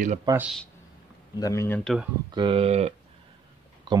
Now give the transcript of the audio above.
Dilepas dan menyentuh ke.